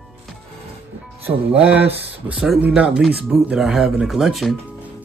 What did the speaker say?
So the last, but certainly not least, boot that I have in the collection.